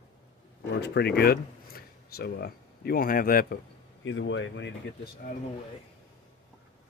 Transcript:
Works pretty good. So you won't have that, but either way, we need to get this out of the way.